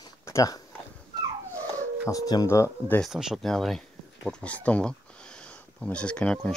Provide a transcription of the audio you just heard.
Така. Аз отивам да действам, защото няма време. Почва да се стъмва. Па ми се иска някои неща.